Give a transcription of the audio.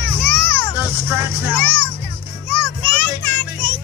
No! No, scratch that. No! No, Okay, give me.